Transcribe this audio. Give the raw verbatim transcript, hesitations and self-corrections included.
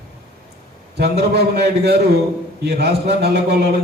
చంద్రబాబు నాయుడు గారు ఈ రాష్ట్రాన్ని అల్లకల్లోలం.